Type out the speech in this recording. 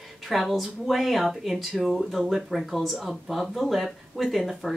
Travels way up into the lip wrinkles above the lip within the first